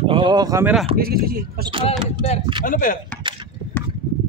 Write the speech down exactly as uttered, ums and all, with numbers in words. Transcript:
Oo, camera. Sige, sige, sige. Pasok. Ano, per?